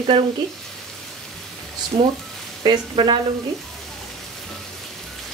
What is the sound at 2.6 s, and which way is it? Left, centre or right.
Speech, right.